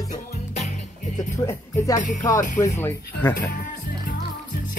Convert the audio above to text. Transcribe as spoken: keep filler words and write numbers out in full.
It's a twi- it's actually called Twizzly.